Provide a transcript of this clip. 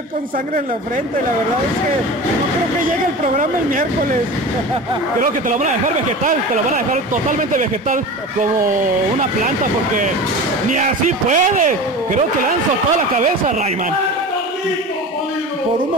Con sangre en la frente, la verdad es que no creo que llegue el programa el miércoles. Creo que te lo van a dejar vegetal, te lo van a dejar totalmente vegetal como una planta, porque ni así puede. Creo que le han soltado la cabeza a Rayman. Por un